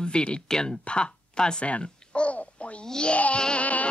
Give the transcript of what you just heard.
Vilken pappa sen. Oh, yeah!